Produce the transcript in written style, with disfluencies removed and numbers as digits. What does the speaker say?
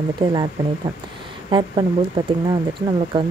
வந்துட்டு இதில் ஆட் பண்ணிட்டேன். ஆட் பண்ணும்போது பார்த்திங்கன்னா வந்துட்டு நம்மளுக்கு வந்து.